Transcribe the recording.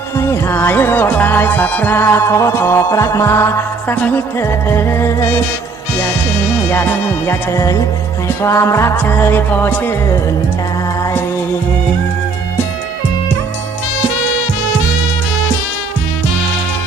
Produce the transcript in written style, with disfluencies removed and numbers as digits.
ให้หายโรคตายสักคราขอตอบรักมาสักนิดเถิดเอ่ยอย่าทิ้งอย่านิ่งอย่าเฉยให้ความรักเชยพอชื่นใจ